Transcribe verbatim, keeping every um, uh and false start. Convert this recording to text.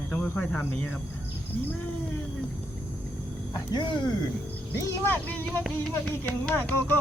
ต้องค่อยๆทำอย่างนี้ครับ ดีมาก อ่ะยืน ดีมากดีมากดีมากดีเก่งมาก go go.